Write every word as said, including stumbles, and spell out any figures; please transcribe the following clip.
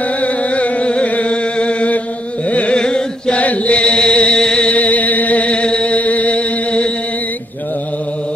चले।